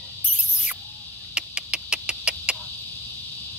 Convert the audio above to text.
(no speech)